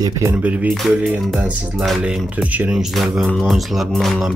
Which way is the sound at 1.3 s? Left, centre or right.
Centre.